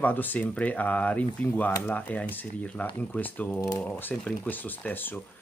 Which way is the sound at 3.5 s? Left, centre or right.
Left.